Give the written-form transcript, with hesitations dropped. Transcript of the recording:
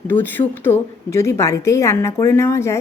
দুধ শুক্তো যদি বাড়িতেই রান্না করে নেওয়া যায়।